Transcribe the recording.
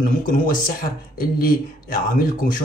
ممكن هو السحر اللي عاملكم شوية.